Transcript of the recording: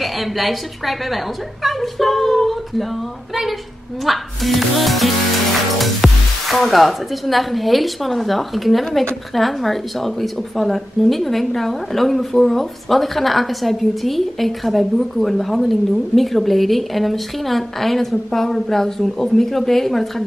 En blijf subscriben bij onze Reinders vlog. Love Reinders. Mwah. Oh my god, het is vandaag een hele spannende dag. Ik heb net mijn make-up gedaan, maar er zal ook wel iets opvallen. Nog niet mijn wenkbrauwen en ook niet mijn voorhoofd. Want ik ga naar Akasai Beauty. Ik ga bij Boerkoe een behandeling doen. Microblading. En dan misschien aan het einde dat mijn power brows doen of microblading. Maar dat ga ik